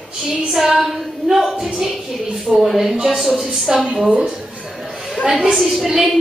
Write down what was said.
She's not particularly fallen, just sort of stumbled. And this is Belinda.